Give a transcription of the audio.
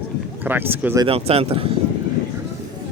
Краківську зайдемо в центр.